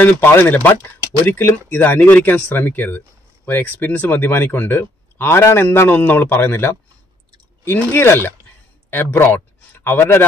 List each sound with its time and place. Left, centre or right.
0.0 s speech: left
2.5 s a man's voice: left